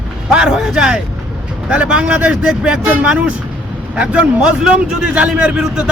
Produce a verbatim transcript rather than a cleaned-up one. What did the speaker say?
পার হয়ে যায়, তাহলে বাংলাদেশ দেখবে একজন মানুষ, একজন মজলুম যদি জালিমের বিরুদ্ধে।